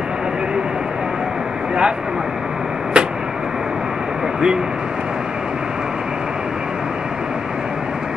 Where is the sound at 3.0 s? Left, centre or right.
Right.